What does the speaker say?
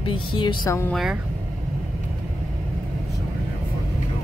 Be here somewhere.